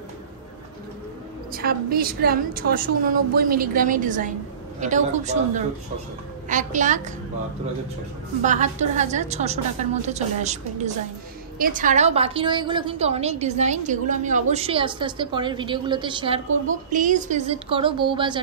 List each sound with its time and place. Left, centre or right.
1.5 s a woman's voice: right
8.4 s a woman's voice: centre